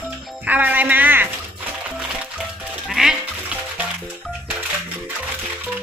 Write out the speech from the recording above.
ทำอะไรมา ฮะ